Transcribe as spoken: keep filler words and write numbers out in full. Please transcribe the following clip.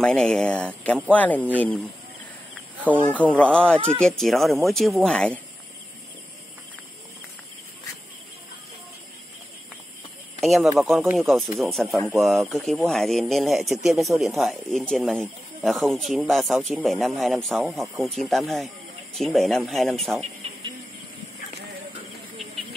Máy này kém quá nên nhìn không không rõ chi tiết, chỉ rõ được mỗi chữ Vũ Hải. Anh em và bà con có nhu cầu sử dụng sản phẩm của cơ khí Vũ Hải thì liên hệ trực tiếp đến số điện thoại in trên màn hình là không chín ba sáu chín bảy năm hai năm sáu hoặc không chín tám hai chín bảy năm hai năm sáu.